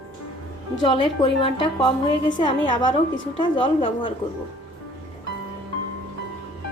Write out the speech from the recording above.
জলের পরিমাণটা কম হয়ে গেছে, আমি আবারও কিছুটা জল ব্যবহার করব।